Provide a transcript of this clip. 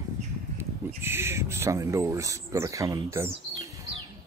Which son-in-law has got to come and